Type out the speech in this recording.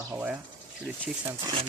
Havaya. Şöyle çeksen kuşu.